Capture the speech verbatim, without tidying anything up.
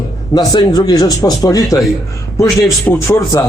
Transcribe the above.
Na Sejm drugiej Rzeczpospolitej, później współtwórca.